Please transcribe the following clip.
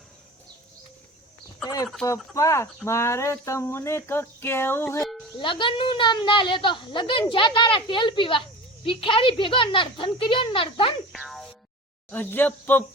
એ પપ્પા, મારે તમને કંઈક કહેવું હે. લગનનું નામ ના લેતો. લગન જા તારા તેલ પીવા. ભિખારી ભેગો નરધન કર્યો નરધન. અરે.